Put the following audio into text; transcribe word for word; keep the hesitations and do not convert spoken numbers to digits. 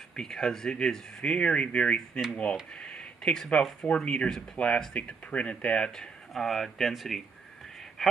because it is very, very thin walled. It takes about four meters of plastic to print at that uh, density.